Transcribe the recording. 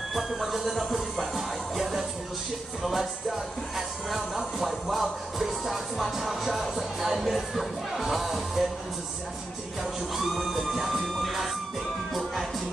Fucking my then I produce my eye. Yeah, that's real shit for the lifestyle. You can ask around, I'm quite wild. FaceTime to my time trial, it's like 9 minutes per mile. Edmund's assassin, take out your crew and the captain. When I see fake people acting.